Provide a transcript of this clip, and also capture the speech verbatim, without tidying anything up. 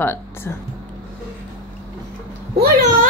What?